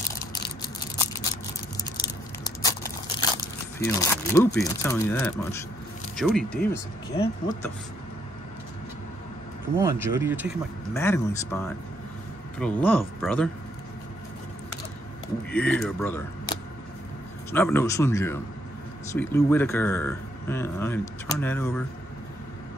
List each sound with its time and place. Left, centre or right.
2.6 s a sound: centre
3.8 s speech: centre
7.1 s speech: centre
9.8 s speech: centre
10.9 s speech: centre
15.5 s speech: centre